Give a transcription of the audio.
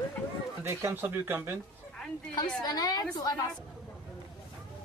عندك كم صبي وكم بنت؟ عندي 5 بنات وأربع.